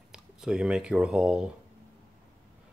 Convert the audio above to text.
So you make your hole.